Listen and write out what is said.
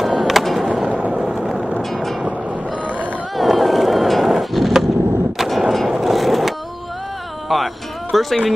Alright, first thing you